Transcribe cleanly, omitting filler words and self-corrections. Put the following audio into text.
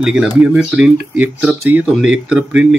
लेकिन अभी हमें प्रिंट एक तरफ चाहिए तो हमने एक तरफ प्रिंट।